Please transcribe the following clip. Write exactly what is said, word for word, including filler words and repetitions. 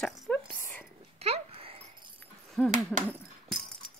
Ups.